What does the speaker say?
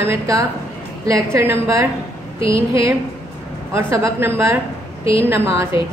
का lecture number 3 है और सबक नंबर 3 नमाज है।